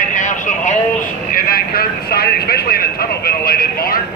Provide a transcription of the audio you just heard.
Have some holes in that curtain siding, especially in the tunnel ventilated barn.